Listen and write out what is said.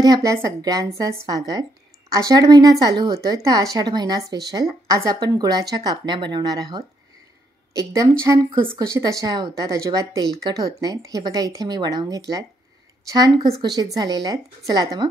आपल्या सगळ्यांचं स्वागत. आषाढ महिना चालू होतोय, तर आषाढ महिना स्पेशल आज आपण गुळाच्या कापण्या बनवणार आहोत. एकदम छान खुसखुशीत अशा होतात, अजिबात तेलकट होत नाहीत. हे बघा, इथे मी बनवून घेतल्यात, छान खुसखुशीत झालेल्या आहेत. चला आता मग.